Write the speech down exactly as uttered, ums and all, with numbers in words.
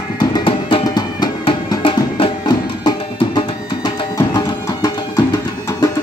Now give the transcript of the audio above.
(no speech)